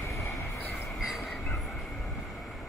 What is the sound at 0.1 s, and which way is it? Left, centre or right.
Train, left.